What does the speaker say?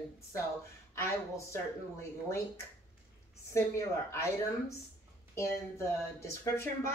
So I will certainly link similar items in the description box.